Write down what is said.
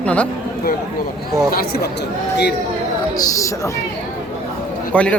না না। জার্সি বাচ্চা গির। আচ্ছা, কয় লিটার?